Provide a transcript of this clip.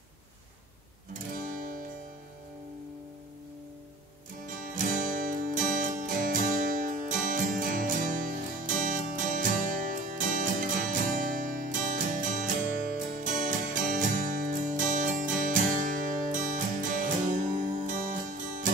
(no speech)